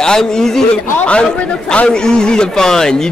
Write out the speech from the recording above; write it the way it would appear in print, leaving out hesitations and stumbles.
I'm easy to find. You